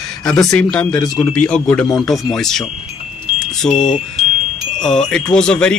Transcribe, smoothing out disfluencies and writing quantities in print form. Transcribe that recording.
At the same time, there is going to be a good amount of moisture. So it was a very